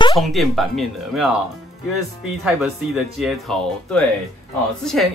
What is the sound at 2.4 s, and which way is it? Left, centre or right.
Speech, centre.